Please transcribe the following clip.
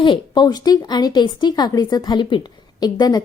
हे पौष्टिक आणि टेस्टी काकडीचं थालीपीठ एकदा नक्की.